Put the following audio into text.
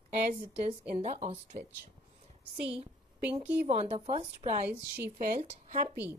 as it is in the ostrich. C. Pinky won the first prize. She felt happy.